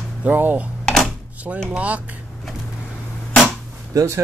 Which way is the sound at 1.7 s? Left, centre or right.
Centre.